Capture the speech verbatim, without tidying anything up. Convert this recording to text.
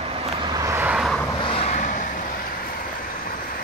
(no speech)